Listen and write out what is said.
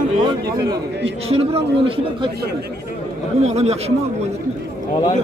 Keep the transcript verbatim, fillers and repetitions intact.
Ikkisini bir al, o'n uchni bir qaytib beraman. Bu mol ham yaxshi mol, bu o'ynatma.